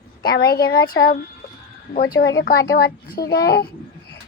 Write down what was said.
তারপরে জায়গা সব বসে বসে কথা পাচ্ছি রে।